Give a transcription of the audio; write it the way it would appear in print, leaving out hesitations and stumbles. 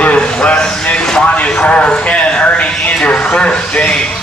Is Wes, Nick, Sonia, Cole, Ken, Ernie, Andrew, Chris, James.